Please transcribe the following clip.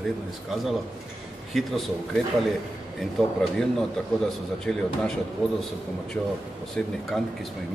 Redno izkazalo. Hitro so ukrepali in to pravilno, tako da so začeli odnašati vodo s pomočjo posebnih kant, ki smo jih.